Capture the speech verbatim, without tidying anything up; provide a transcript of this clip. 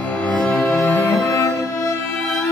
(no speech)